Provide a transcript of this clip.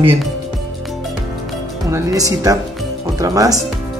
Bien, una linecita, otra más.